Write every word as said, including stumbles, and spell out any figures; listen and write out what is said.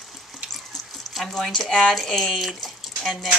I'm going to add aid and then